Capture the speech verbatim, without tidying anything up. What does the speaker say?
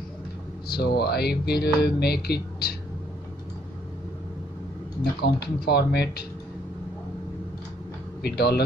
So I will make it in accounting format with dollar.